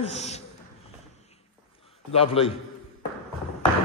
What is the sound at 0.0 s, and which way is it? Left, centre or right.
Speech, centre.